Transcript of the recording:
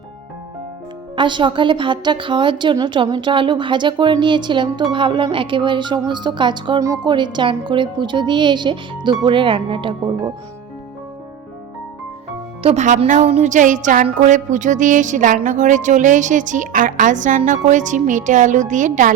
আর সকালে ভাতটা খাওয়ার জন্য টমেটো আলু ভাজা করে নিয়েছিলাম, তো ভাবলাম একেবারে সমস্ত কাজকর্ম করে চান করে পুজো দিয়ে এসে দুপুরে রান্নাটা করব। তো ভাবনা অনুযায়ী চান করে পুজো দিয়ে এসে রান্নাঘরে চলে এসেছি। আর আজ রান্না করেছি মেটে আলু দিয়ে ডাল।